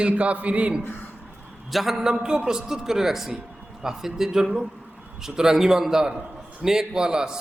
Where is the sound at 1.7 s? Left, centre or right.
Centre.